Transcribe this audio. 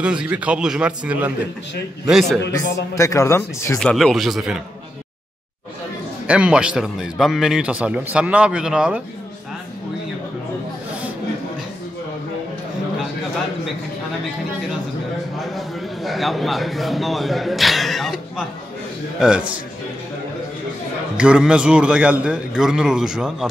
Gördüğünüz gibi kablocu Mert sinirlendi. Neyse, biz tekrardan sizlerle olacağız efendim. En başlarındayız. Ben menüyü tasarlıyorum. Sen ne yapıyordun abi? Ben oyun yapıyorum. Kanka ben de ana mekanikleri hazırlıyorum. Yapma. Zoomlama öyle. Yapma. Evet. Görünmez Uğur da geldi. Görünür Uğur'du şu an.